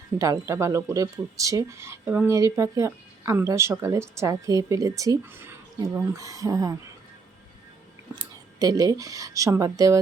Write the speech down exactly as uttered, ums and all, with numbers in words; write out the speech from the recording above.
ডালটা ভালো করে ফুটছে এবং এরই ফাঁকে আমরা সকালের চা খেয়ে ফেলেছি এবং হ্যাঁ, তেলে সম্বাদ দেওয়া।